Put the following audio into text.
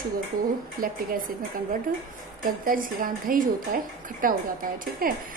Sugar को lactic acid में convert करता है, जिसके कारण दही जो होता है खट्टा हो जाता है, ठीक है।